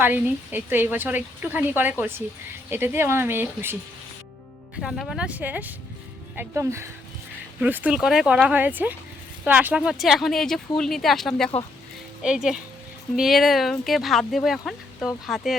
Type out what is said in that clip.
পারিনি, এই তো এই বছর একটুখানি করে করছি, এটা দিয়ে আমার মেয়ে খুশি। রান্নাবান্না শেষ, একদম হুলস্থুল করে করা হয়েছে। তো আসলাম হচ্ছে এখন এই যে ফুল নিতে আসলাম, দেখো এই যে মেয়েরকে ভাত দেবো এখন, তো ভাতে।